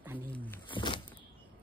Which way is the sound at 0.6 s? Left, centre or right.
Centre.